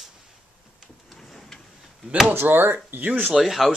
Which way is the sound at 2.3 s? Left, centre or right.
Right.